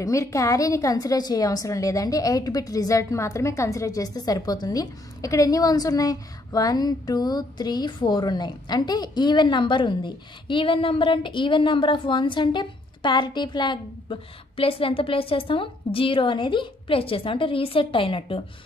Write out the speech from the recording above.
మీరు క్యారీని కన్సిడర్ చేయవసరం లేదండి, 8 bit result మాత్రమే కన్సిడర్ చేస్తే సరిపోతుంది. ఇక్కడ ఎన్ని వన్స్ ఉన్నాయి? 1 2 3 4 ఉన్నాయి, అంటే ఈవెన్ నెంబర్ ఉంది. ఈవెన్ నెంబర్ అంటే even number of once అంటే ప్యారిటీ ఫ్లాగ్ ప్లేస్లో ఎంత ప్లేస్ చేస్తాము? 0 అనేది ప్లేస్ చేస్తాం, అంటే రీసెట్ అయినట్టు.